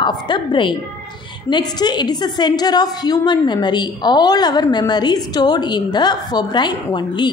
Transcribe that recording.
Of the brain. Next, it is a center of human memory. All our memory stored in the forebrain only.